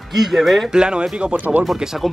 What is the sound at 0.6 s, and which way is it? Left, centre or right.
Speech, right.